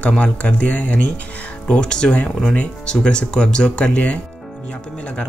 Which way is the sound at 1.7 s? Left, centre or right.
Centre.